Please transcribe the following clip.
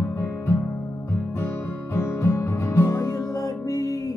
Are you like me?